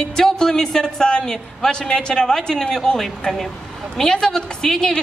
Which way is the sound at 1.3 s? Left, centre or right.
Centre.